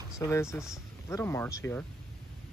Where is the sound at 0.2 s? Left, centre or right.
Centre.